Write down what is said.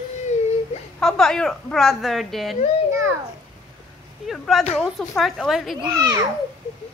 How about your brother then? No. Your brother also fart a while ago here.